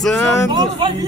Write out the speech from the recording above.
São Paulo vai vir.